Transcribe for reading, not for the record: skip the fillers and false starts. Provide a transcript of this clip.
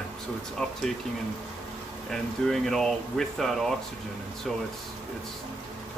So it's uptaking and doing it all with that oxygen, and so it's